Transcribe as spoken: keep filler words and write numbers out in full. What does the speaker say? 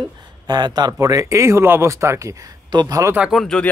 তারপরে এই হলো অবস্থা আর কি। তো ভালো থাকুন। যদি।